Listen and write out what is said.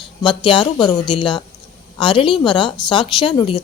ಮತ್ಯಾರೂ ಬರುವುದಿಲ್ಲ. ಅರಳಿ ಮರ ಸಾಕ್ಷ್ಯ ನುಡಿಯುತ್ತದೆ.